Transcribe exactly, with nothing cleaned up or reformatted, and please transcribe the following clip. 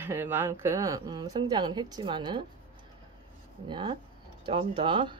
만큼 음, 성장은 했지만은 그냥 좀 더.